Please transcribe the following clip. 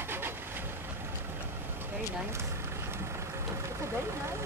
Very nice. It's a very nice.